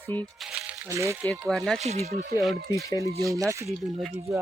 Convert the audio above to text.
અને એક એક વાર નાખી દીધું છે, અડધી થેલી જેવું નાખી દીધું ને હજી જો.